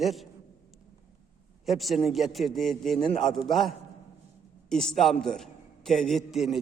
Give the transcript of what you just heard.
Hepsinin getirdiği dinin adı da İslam'dır. Tevhid dini.